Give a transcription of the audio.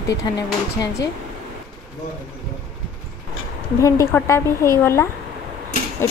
ଠାନେ ବୋଲଛେଁ ଯେ। ଭେଣ୍ଡି ଖଟା ବି ହେଇଗଲା।